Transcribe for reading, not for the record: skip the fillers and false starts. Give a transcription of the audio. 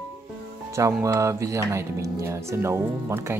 Trong video này thì mình sẽ nấu món canh.